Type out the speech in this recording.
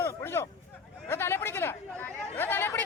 പിടിച്ചോ. തല പിടിക്കില്ല, തല.